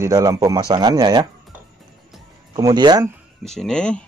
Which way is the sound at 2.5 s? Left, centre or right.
Centre.